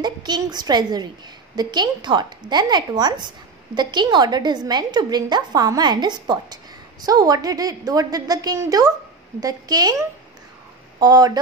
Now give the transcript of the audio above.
The king's treasury, the king thought. Then at once the king ordered his men to bring the farmer and his pot. So what did the king do? The king ordered